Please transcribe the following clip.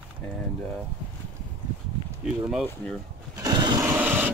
And use the remote and you're.